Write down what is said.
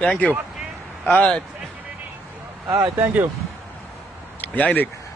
Thank you. All right. All right, thank you. Yaa ngi dégg.